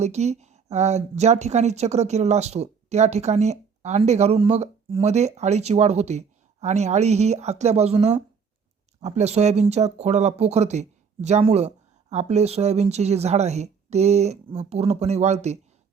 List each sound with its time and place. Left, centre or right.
0.0 s a woman's voice: right